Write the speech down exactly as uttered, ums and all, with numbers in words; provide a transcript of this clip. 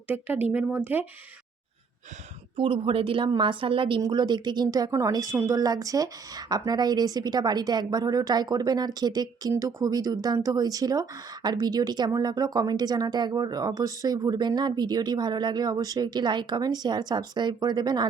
প্রত্যেকটা ডিমের মধ্যে পুর ভরে দিলাম। মাশাআল্লাহ, ডিমগুলো দেখতে কিন্তু এখন অনেক সুন্দর লাগছে। আপনারা এই রেসিপিটা বাড়িতে একবার হলেও ট্রাই করবেন, আর খেতে কিন্তু খুবই দুর্দান্ত হয়েছিল। আর ভিডিওটি কেমন লাগলো কমেন্টে জানাতে একবার অবশ্যই ভুলবেন না। আর ভিডিওটি ভালো লাগলে অবশ্যই একটি like, comment, share, subscribe করে দেবেন। আর।